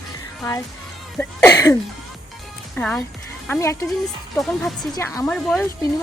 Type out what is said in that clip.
আর আর আমি একটা জিনিস তখন ভাবছি যে আমার বয়স মিনিমাম।